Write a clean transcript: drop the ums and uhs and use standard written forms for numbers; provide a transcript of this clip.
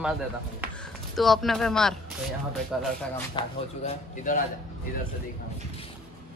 मार देता हूँ। तू अपने पे मार। तो यहाँ पे कलर का काम स्टार्ट हो चुका है। इधर आ जा, इधर से दिखा।